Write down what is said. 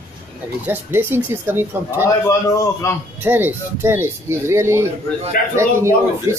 And just blessings is coming from tennis. Hi, Banu, come. Tennis is really making you.